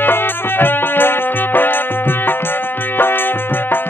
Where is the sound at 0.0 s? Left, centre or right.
Left.